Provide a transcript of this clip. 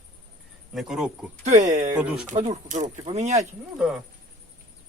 Не коробку. То є, Подушку. Подушку коробки поменять. Ну да.